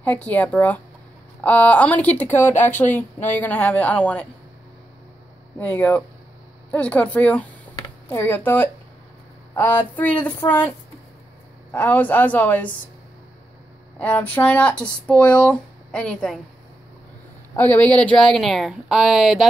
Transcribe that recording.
Heck yeah, bruh. I'm gonna keep the code, actually. No, you're gonna have it. I don't want it. There you go. There's a code for you. There you go. Throw it. 3 to the front. As always. And I'm trying not to spoil anything. Okay, we get a Dragonair.